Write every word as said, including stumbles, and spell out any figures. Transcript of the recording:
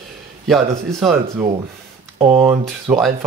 Ja, das ist halt so. Und so einfach.